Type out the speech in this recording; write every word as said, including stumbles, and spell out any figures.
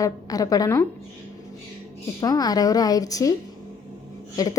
அரைப்படணும். இப்போ அரை ஹவர் ஆயிடுச்சு. எடுத்து.